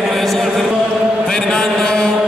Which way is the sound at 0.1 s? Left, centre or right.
Centre.